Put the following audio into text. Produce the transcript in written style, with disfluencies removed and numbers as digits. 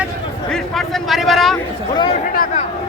20% বাড়ি ভাড়া 1500 টাকা।